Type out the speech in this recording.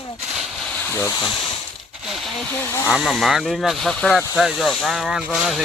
જો તો. આમાં માંડવીમાં ખખડાટ થાય, જો કાંઈ વાંધો નથી.